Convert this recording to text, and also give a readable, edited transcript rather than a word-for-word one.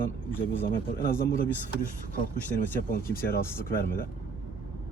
Güzel bir hızlama yapalım. En azından burada bir 0-100 kalkış denemesi yapalım kimseye rahatsızlık vermeden.